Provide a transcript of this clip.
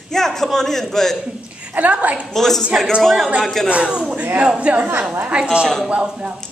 Yeah, come on in, but And I'm like, Melissa's my girl. I'm not gonna. No, no, I have to show the wealth now.